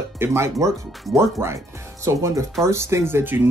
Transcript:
It might work right. So one of the first things that you